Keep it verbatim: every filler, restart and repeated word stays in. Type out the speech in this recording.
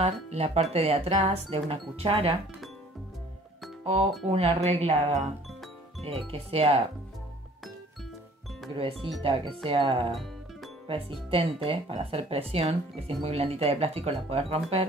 La parte de atrás de una cuchara o una regla eh, que sea gruesita, que sea resistente para hacer presión, porque si es muy blandita de plástico la podés romper.